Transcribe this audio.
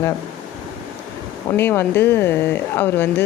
உடனே வந்து அவர் வந்து.